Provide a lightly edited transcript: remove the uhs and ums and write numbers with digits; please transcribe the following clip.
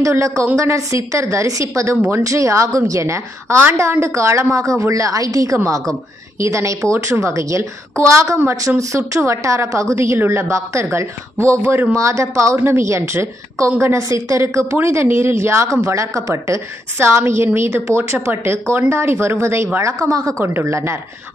உள்ள கொங்கணர் சித்தர் தரிசிப்பதும் ஒன்றே ஆகும் என ஆண்டாண்டு காலமாக உள்ள ஐதீகமாகும். இதனை போற்றும் வகையில் குவாகம் மற்றும் சுற்று வட்டார பகுதியில் உள்ள பக்தர்கள் ஒவ்வொரு மாத பௌர்ணமியன்று கொங்கண சித்தருக்கு புனித நீரில் யாகம் வளர்க்கப்பட்டு சாமியின் மீது போற்றப்பட்டு கொண்டாடி வருவதை வழக்கமாக கொண்டுள்ளனர்.